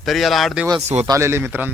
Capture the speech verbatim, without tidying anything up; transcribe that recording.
तरी याला आठ दिवस होत आलेले मित्रांनो.